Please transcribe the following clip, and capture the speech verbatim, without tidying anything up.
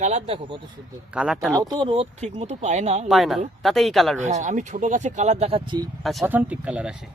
Colour দেখো কত সুন্দর। কালারটা তাও তো রোদ ঠিক মতো পায় না, পায় না, তাতে এই কালার রয়েছে। হ্যাঁ, আমি ছোট গাছে কালার দেখাচ্ছি, আচ্ছা। অথেন্টিক কালার আসে।